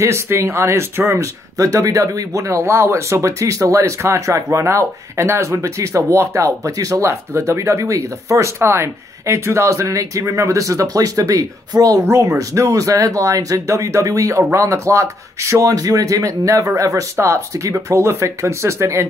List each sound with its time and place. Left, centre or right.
0.0 s speech: right